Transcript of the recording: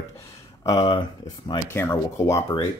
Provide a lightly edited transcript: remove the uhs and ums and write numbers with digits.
If my camera will cooperate.